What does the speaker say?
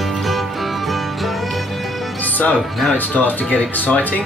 So now it starts to get exciting.